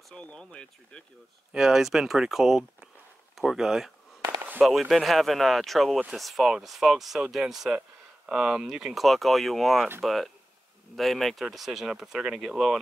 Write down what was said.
So lonely, it's ridiculous. Yeah, he's been pretty cold. Poor guy. But we've been having trouble with this fog. This fog's so dense that you can cluck all you want, but they make their decision up if they're going to get low.